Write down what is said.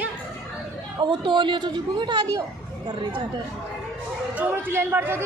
और वो तौलियो तो जो को बैठा दियो। कर रही था। चोमड़ चिलेन बार।